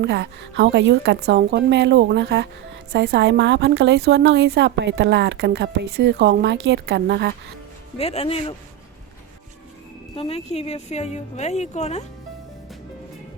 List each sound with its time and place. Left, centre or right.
0.0 s a woman's voice: right
7.9 s a woman's voice: left
10.2 s a woman's voice: left